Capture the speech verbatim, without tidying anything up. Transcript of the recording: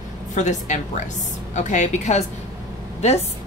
for this Empress, okay? Because this